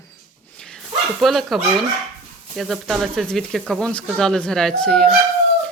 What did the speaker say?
Купили кавун. Я запиталася, звідки кавун, сказали, з Греції.